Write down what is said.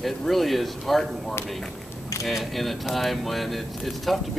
It really is heartwarming in a time when it's tough to be.